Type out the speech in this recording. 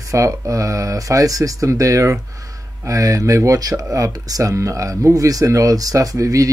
file system there. I may watch up some movies and all stuff,